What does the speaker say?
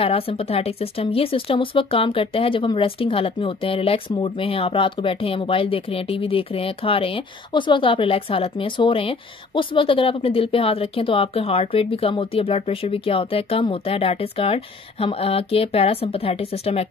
Parasympathetic system, ये system उस वक्त काम करता है जब हम रेस्टिंग हालत में होते हैं, रिलैक्स मोड में हैं, आप रात को बैठे हैं, मोबाइल देख रहे हैं, टीवी देख रहे हैं, खा रहे हैं, उस वक्त आप रिलैक्स हालत में हैं, सो रहे हैं। उस वक्त अगर आप अपने दिल पे हाथ रखें तो आपका हार्ट रेट भी कम होती है, ब्लड प्रेशर भी क्या होता है, कम होता है। That is called हम के पैरासिम्पैथेटिक सिस्टम।